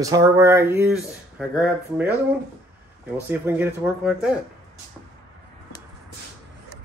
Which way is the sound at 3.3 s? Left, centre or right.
Centre.